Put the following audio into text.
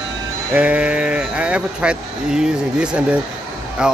I ever tried using this, and then I